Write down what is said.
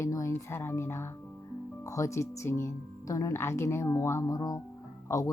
놓인 사람이나 거짓 증인 또는 악인의 모함으로.